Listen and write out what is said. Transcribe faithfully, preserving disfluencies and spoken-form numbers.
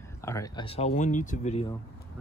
All right, I saw one YouTube video.